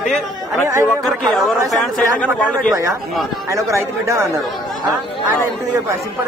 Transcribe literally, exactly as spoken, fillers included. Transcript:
ప్రతి ఒక్కరికి ఎవరు ఫ్యాన్స్ అయినా కానీ వాళ్ళకి. ఆయన ఒక రైతు బిడ్డ అని అన్నారు. ఆయన ఇంటి దగ్గర సింపతి.